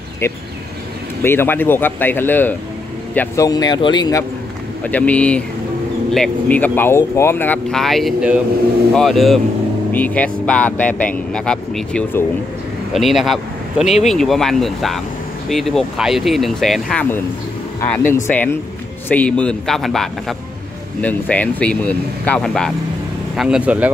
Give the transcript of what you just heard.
F ปี 2016 ครับ Tricolor จัดทรงแนว touring ครับ ก็จะมี rack มีกระเป๋าพร้อมนะครับ ท้ายเดิมท่อเดิม มี crash bar แต่แต่งนะครับ มีชิวสูง ตัวนี้นะครับ ตัวนี้วิ่งอยู่ประมาณ 13,000ปี 16 ขายอยู่ที่ 150,000 149,000 บาทนะครับ 149,000 บาท ทั้งเงินสดแล้ว